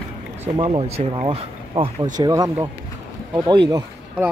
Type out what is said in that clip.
上晚來斜跑啊，哦，來斜咯，差唔多，我躲完咯。